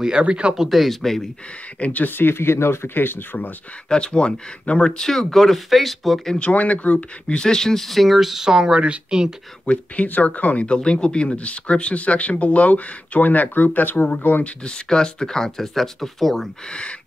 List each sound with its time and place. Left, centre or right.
0.2 s speech: right
0.6 s speech: centre
1.8 s speech: left
2.1 s speech: left
3.9 s speech: left
4.9 s speech: centre
6.4 s speech: left
7.3 s speech: centre
8.5 s speech: centre
9.7 s speech: left
10.7 s speech: left
14.4 s speech: left; by 16.4 s centre
16.6 s speech: left